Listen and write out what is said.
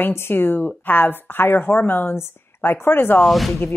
To have higher hormones like cortisol to give you